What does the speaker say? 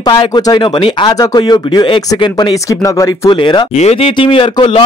पाएको छैनौ भने आजको यो भिडियो एक सेकेन्ड पनि स्किप नगरी फुल हेर। यदि तिमीहरूको लभ।